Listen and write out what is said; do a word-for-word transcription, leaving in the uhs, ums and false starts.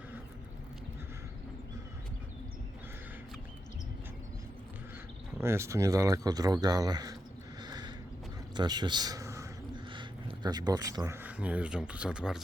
No jest tu niedaleko droga, ale też jest jakaś boczna. Nie jeżdżą tu za bardzo.